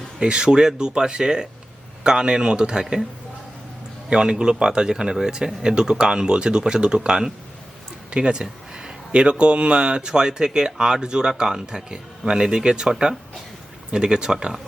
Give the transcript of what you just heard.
এই সুরের দুপাশে কানের মতো থাকে, এই অনেকগুলো পাতা যেখানে রয়েছে, এ দুটো কান বলছে, দুপাশে দুটো কান, ঠিক আছে। এরকম 6 থেকে 8 জোড়া কান থাকে, মানে এদিকে 6টা, এদিকে 6টা।